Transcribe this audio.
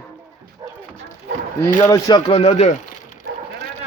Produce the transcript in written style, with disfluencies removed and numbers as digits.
İyi yara şakran hadi.